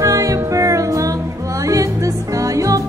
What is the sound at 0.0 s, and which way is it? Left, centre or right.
Music, right.